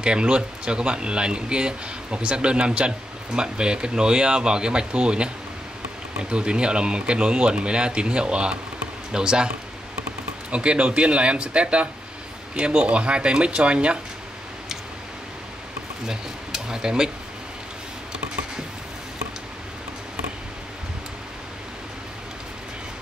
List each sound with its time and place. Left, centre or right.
0.0 s speech: centre
10.5 s speech: right
16.1 s speech: centre